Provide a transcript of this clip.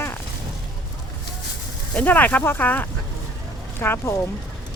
เป็นเท่าไหร่ครับพ่อค้า ครับผม